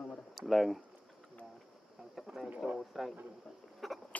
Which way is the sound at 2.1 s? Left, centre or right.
Centre.